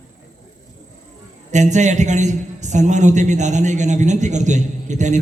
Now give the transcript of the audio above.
त्यांचा या ठिकाणी सन्मान होते. मी दादा नाईक यांना विनंती करतोय की त्यांनी.